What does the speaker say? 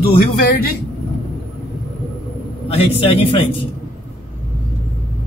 Do Rio Verde, a gente segue em frente.